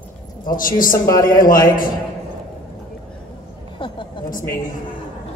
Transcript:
I'll choose somebody I like. That's me.